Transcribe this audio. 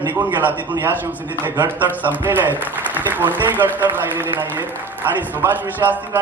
निघून गेला, तिथून या शिवसेनेतले गटतट संपलेले आहेत. तिथे कोणतेही गटतट राहिलेले नाही आहेत. आणि सुभाष विषय असतील.